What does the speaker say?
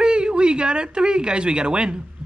We got a 3. Guys, we got to win.